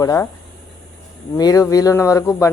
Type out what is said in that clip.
కూడా. మీరు వీలున్న వరకు బండి.